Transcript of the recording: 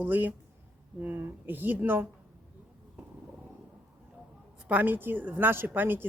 Були гідно в нашій пам'яті.